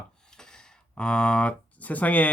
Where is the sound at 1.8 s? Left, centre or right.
Left.